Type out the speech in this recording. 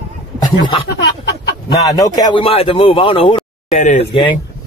Nah, no cap, we might have to move. I don't know who the that is, gang.